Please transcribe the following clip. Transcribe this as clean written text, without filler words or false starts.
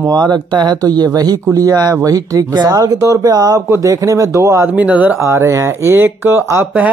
रखता है। तो ये वही कुलिया है, वही ट्रिक है। मिसाल के तौर पे आपको देखने में दो आदमी नजर आ रहे हैं, एक अप है।